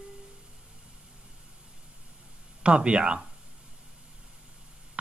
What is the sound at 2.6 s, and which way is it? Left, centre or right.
Speech, right.